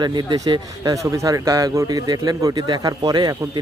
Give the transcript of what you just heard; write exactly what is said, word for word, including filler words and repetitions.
নির্দেশে শফি স্যার গরুটি দেখলেন। গরুটি দেখার পরে এখন তিনি।